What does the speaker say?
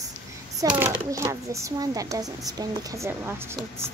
So we have this one that doesn't spin because it lost its